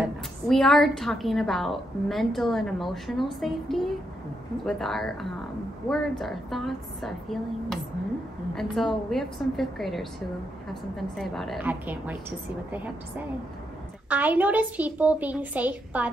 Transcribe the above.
We are talking about mental and emotional safety with our words, our thoughts, our feelings. And so we have some fifth graders who have something to say about it. I can't wait to see what they have to say. I notice people being safe by